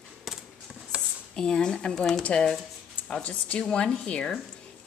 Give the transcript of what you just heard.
And I'll just do one here.